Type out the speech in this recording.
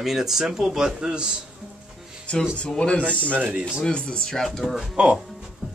I mean, it's simple, but there's So what is nice amenities. What is this trap door? Oh.